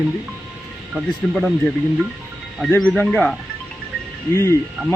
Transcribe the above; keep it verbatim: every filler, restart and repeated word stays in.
ప్రతిష్ఠింపడం జరిగింది. అదేవిధంగా ఈ అమ్మ.